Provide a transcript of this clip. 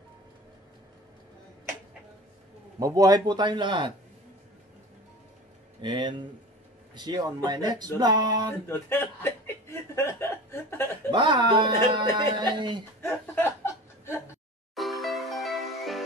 Mabuhay po tayong lahat. And see you on my next vlog. Duterte. Bye!